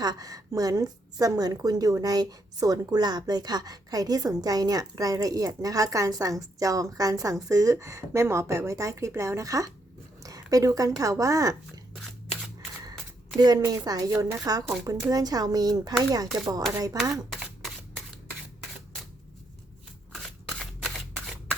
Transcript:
ค่ะ เหมือนเสมือนคุณอยู่ในสวนกุหลาบเลยค่ะ ใครที่สนใจเนี่ยรายละเอียดนะคะ การสั่งจองการสั่งซื้อแม่หมอแปะไว้ใต้คลิปแล้วนะคะ ไปดูกันค่ะว่า เดือนเมษายนนะคะของเพื่อนๆชาวมีนไพ่อยากจะบอกอะไรบ้าง